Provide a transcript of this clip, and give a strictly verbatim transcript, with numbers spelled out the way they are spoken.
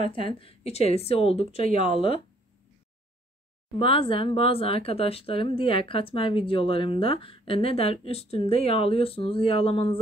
Zaten içerisi oldukça yağlı. Bazen bazı arkadaşlarım diğer katmer videolarımda neden üstünde yağlıyorsunuz, yağlamanıza